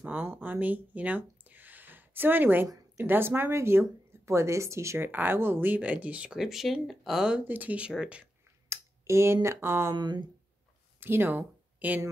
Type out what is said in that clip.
Small on me, you know? So anyway, that's my review for this t-shirt. I will leave a description of the t-shirt in, you know, in